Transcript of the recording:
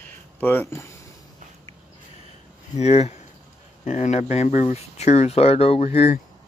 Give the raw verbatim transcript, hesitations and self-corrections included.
But yeah, and that bamboo tree is right over here.